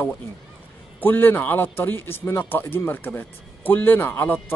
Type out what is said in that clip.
سواقين، كلنا على الطريق اسمنا قائدين مركبات، كلنا على الطريق.